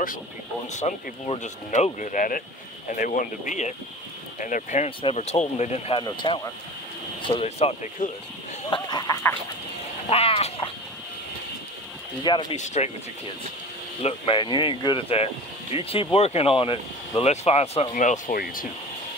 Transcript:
People, and some people were just no good at it, and they wanted to be it, and their parents never told them they didn't have no talent, so they thought they could. You got to be straight with your kids. Look, man, you ain't good at that. You keep working on it, but let's find something else for you too.